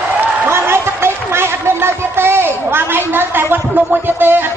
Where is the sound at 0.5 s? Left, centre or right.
Right.